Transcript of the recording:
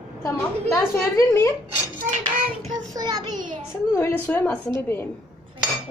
Tamam. Ben soyabilir miyim? Hayır, ben soyabilirim. Sen onu öyle soyamazsın bebeğim.